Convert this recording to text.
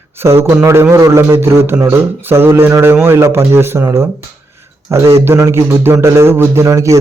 చదువుకున్నోడేమో రోడ్ల మీద తిరుగుతున్నాడు, చదువు లేనోడేమో ఇలా పనిచేస్తున్నాడు. అదే ఎద్దునోనికి బుద్ధి ఉంటలేదు, బుద్ధినోనికి.